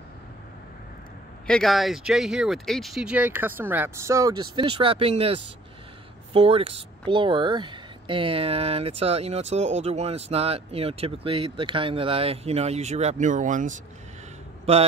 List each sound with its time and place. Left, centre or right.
1.5 s speech: centre; by 13.7 s right